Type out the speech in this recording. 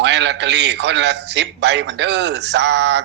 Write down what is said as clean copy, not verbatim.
วยลอตเตอรี่คนละ 10 ใบพุ้นเด้อ สา